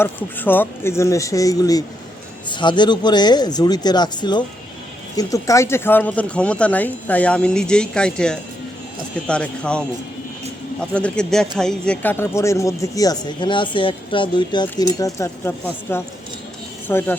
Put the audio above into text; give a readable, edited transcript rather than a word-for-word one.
খুব শখ, এই জন্য সেইগুলি ছাদের উপরে ঝুড়িতে রাখছিল, কিন্তু কাইটে খাওয়ার মতন ক্ষমতা নাই, তাই আমি নিজেই কাইটে আজকে তারে খাওয়াবো। আপনাদেরকে দেখাই যে কাটার পরে এর মধ্যে কি আছে। এখানে আছে একটা, দুইটা, তিনটা, চারটা, পাঁচটা, ছয়টা।